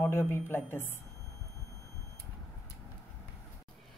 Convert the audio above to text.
Audio beep like this.